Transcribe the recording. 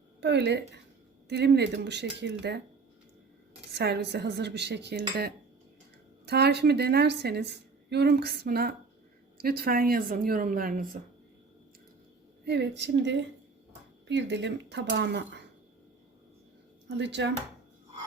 Böyle dilimledim bu şekilde. Servise hazır bir şekilde. Tarifimi denerseniz yorum kısmına lütfen yazın yorumlarınızı. Evet, şimdi bir dilim tabağıma alacağım.